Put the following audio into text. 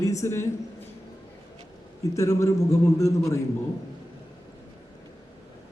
പോലീസിന് ഇത്തരമൊരു മുഖമുണ്ട് എന്ന് പറയുമ്പോൾ.